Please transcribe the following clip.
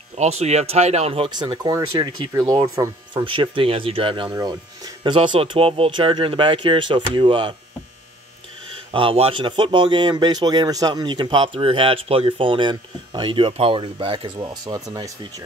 Also, you have tie-down hooks in the corners here to keep your load from shifting as you drive down the road. There's also a 12-volt charger in the back here, so if you watching a football game, baseball game or something, you can pop the rear hatch, plug your phone in. You do have power to the back as well, so that's a nice feature.